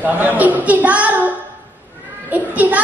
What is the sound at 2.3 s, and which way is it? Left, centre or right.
Children playing, centre.